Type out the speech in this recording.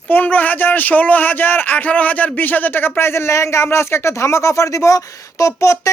15,000, 16,000, 18,000, 20,000 টাকা প্রাইজের লেহেঙ্গা আমরা আজকে একটা ধামাকা অফার দিব। তো প্রত্যেক